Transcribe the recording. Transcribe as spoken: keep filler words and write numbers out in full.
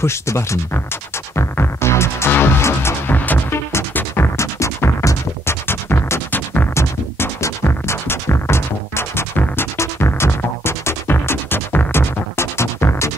Push the button.